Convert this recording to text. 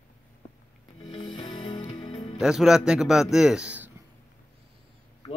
That's what I think about this.